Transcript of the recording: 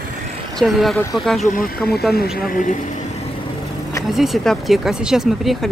Сейчас вот так вот покажу, может, кому-то нужно будет. А здесь это аптека. А сейчас мы приехали.